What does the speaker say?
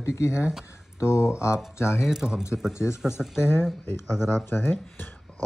की है, तो आप चाहें तो हमसे परचेज़ कर सकते हैं अगर आप चाहें।